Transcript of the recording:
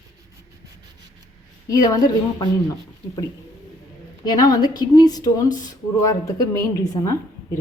இதை வந்து ரிமூவ் பண்ணிடணும் இப்படி. ஏன்னா வந்து கிட்னி ஸ்டோன்ஸ் உருவாகிறதுக்கு மெயின் ரீசனாக.